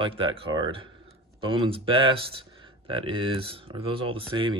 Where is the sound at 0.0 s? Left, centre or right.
Centre.